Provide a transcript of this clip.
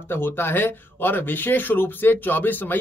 होता है। और विशेष रूप से 24 मई।